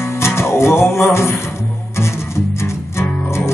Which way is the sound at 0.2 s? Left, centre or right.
Left.